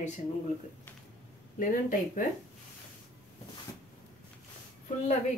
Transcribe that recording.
உங்களுக்கு linen type ஃபுல்லாகவே.